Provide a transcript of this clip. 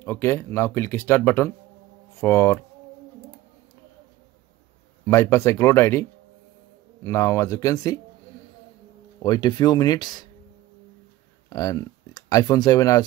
Okay, now click start button for bypass iCloudID. Now as you can see, wait a few minutes and iPhone 7